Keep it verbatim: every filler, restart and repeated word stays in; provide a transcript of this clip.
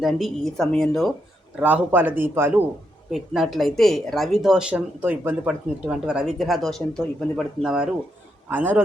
ఈ సమయంలో రాహుకాల దీపాలు పెట్టినట్లయితే రవి దోషంతో ఇబ్బంది పడుతున్నటువంటి, రవిగ్రహ దోషంతో ఇబ్బంది పడుతున్న వారు అనారోగ్య.